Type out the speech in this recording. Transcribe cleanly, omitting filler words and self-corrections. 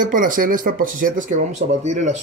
Para hacer esta pasticeta es que vamos a batir el azúcar.